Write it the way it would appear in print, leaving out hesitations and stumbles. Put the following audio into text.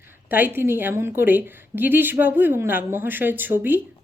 তাই তিনি এমন করে গিরিশবাবু এবং নাগমহাশয়ের ছবি।